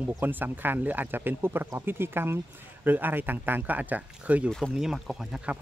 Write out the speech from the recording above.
บุคคลสำคัญ หรืออาจจะเป็นผู้ประกอบพิธีกรรม หรืออะไรต่างๆ ก็อาจจะเคยอยู่ตรงนี้มาก่อนนะครับ